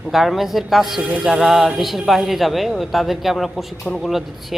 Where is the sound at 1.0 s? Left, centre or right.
Centre.